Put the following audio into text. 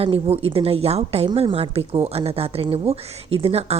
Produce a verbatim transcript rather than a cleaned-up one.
ನೀವು ಇದನ್ನು ಯಾವ ಟೈಮಲ್ಲಿ ಮಾಡಬೇಕು ಅನ್ನೋದಾದರೆ, ನೀವು ಇದನ್ನು.